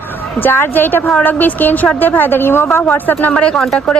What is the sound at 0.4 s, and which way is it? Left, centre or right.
A woman's voice, left.